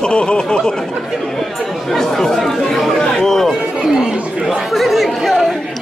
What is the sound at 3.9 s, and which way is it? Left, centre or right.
Chatter, centre.